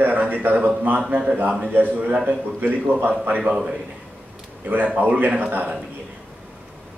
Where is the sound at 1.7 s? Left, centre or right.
Right.